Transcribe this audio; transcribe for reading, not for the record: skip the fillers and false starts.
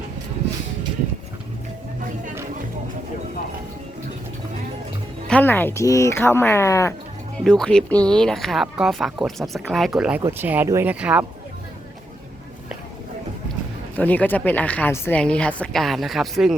ท่านไหนที่เข้ามาดูคลิปนี้นะครับ ก็ฝากกด subscribe กดไลค์กดแชร์ด้วยนะครับ ตัวนี้ก็จะเป็นอาคารแสดงนิทรรศการนะครับ ซึ่ง